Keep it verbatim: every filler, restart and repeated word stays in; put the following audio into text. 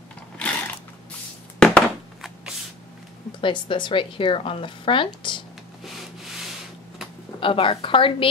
Place this right here on the front of our card base.